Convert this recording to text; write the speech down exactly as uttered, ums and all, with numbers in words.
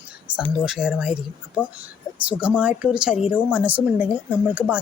സന്തോഷകരമായിരിക്കും. അപ്പോൾ സുഖമായിട്ടുള്ളൊരു ശരീരവും മനസ്സും ഉണ്ടെങ്കിൽ നമ്മൾക്ക്.